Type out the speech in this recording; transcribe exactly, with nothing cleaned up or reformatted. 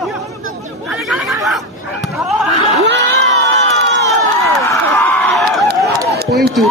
Point to.